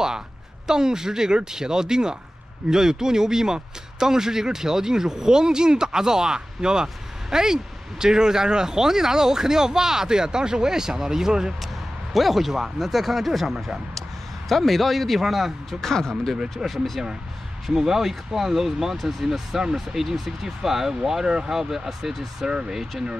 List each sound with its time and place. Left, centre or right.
0.7 s speech: right
11.6 s speech: centre
15.8 s speech: centre
16.6 s speech: centre
17.7 s speech: centre
19.6 s speech: right
20.0 s speech: centre